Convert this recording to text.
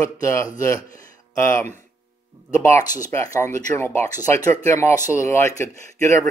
Put the boxes back on, the journal boxes. I took them off so that I could get everything.